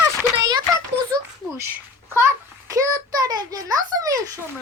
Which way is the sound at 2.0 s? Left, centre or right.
Centre.